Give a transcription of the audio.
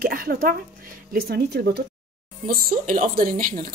أحلى طعم لصينيه البطاطس. بصوا الأفضل ان إحنا.